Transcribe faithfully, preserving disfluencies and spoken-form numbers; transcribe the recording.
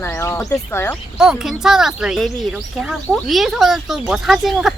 어땠어요? 어, 괜찮았어요. 내비 이렇게 하고 위에서는 또 뭐 사진 같은.